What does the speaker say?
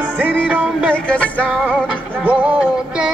City don't make a sound. Whoa.